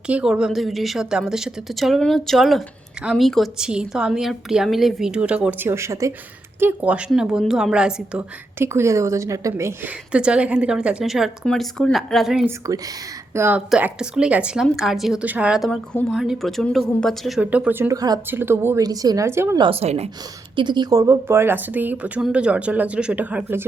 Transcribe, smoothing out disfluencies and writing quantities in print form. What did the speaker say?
কে করবে আমাদের ভিডিওর সাথে, আমাদের সাথে? তো চলো না, চলো আমি করছি। তো আমি আর প্রিয়া মিলে ভিডিওটা করছি ওর সাথে। কি কষ্ট না বন্ধু, আমরা আছি তো, ঠিক খুঁজে দেবো তোর জন্য একটা মেয়ে। তো চলো এখান থেকে আমরা যাচ্ছিলাম শরৎ কুমার স্কুল, না রাধারানী স্কুল। তো একটা স্কুলে গেছিলাম। আর যেহেতু সারা রাত আমার ঘুম হয়নি, প্রচণ্ড ঘুম পাচ্ছিলো, শরীরটাও প্রচণ্ড খারাপ ছিল, তবুও বেরিয়েছে, এনার্জি আমার লস হয় নাই। কিন্তু কী করবো, পরে লাস্টের দিকে প্রচণ্ড জ্বর জ্বর লাগছিলো, শরীরটা খারাপ লাগছিলো।